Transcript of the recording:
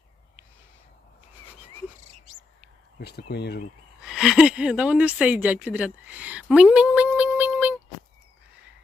Вы ж такое не жрут. Да вони все їдять підряд. Минь, минь, минь, минь, минь, минь.